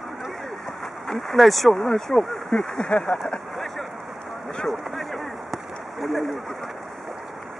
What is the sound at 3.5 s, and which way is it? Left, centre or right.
Vehicle, centre.